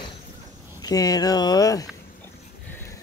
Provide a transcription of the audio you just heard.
Kino.